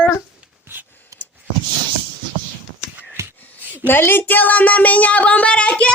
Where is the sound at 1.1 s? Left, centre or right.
Right.